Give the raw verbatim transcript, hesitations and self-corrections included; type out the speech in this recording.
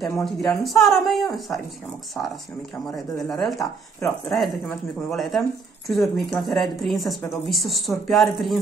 Molti diranno: Sara, ma io... Sara, mi chiamo Sara, sì, non mi chiamo Red della realtà, però Red, chiamatemi come volete. Giusto che mi chiamate Red Princess perché ho visto storpiare Princess.